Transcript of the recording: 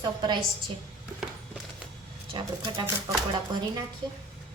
Surprise છે. આપણે ફટાફટ પકોડા ભરી નાખીએ.